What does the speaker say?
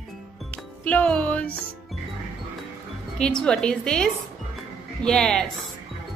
Close. Kids, what is this? Yes.